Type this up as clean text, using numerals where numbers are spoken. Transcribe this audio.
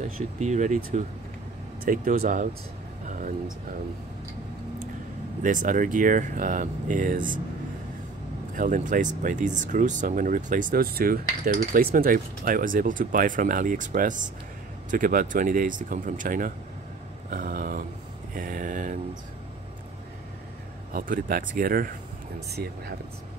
I should be ready to take those out, and this other gear is held in place by these screws, so I'm going to replace those two. The replacement I was able to buy from AliExpress took about 20 days to come from China, and I'll put it back together and see what happens.